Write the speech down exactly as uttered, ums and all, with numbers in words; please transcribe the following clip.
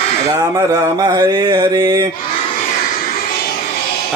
Rama Rama Hare Hare.